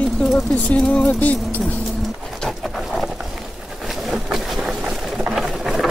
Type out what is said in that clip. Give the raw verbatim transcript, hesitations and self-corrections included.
Sinulle pitkä.